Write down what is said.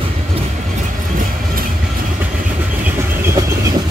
(no speech)